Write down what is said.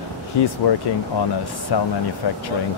He's working on a cell manufacturing.